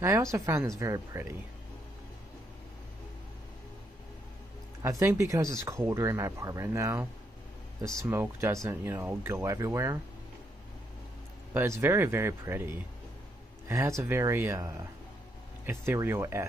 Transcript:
I also found this very pretty. I think because it's colder in my apartment now, the smoke doesn't, you know, go everywhere. But it's very, very pretty. It has a very ethereal-esque.